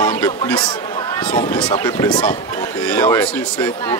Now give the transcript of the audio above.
De plus, sont plus à peu près 100. Et il y a aussi ceux.